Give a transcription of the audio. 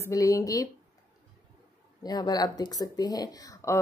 मिलेंगी, यहाँ पर आप देख सकते हैं। और।